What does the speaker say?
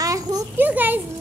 I hope you guys